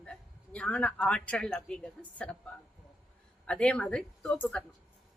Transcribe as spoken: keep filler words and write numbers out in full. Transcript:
ஞான ஆற்றல் அப்படிங்கிறது சிறப்பாக இருக்கும். அதே மாதிரி தோப்பு கர்ணம்.